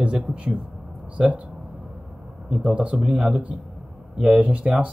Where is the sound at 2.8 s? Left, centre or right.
Right.